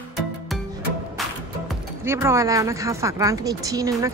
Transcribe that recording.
เรียบร้อยแล้วนะคะ ฝากร้านกันอีกทีนึงนะคะ